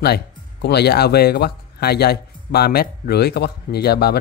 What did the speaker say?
Này cũng là dây AV các bác, hai dây 3,5 m các bác, như dây 3,5 m.